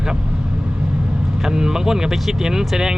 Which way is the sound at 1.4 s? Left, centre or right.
Centre.